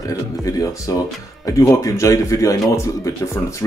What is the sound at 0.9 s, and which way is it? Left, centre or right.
Speech, left.